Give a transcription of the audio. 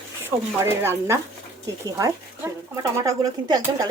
সোমবারের রান্না কী কী হয়। আমার টমেটোগুলো কিন্তু একদম।